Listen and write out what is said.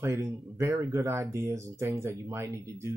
Very good ideas and things that you might need to do.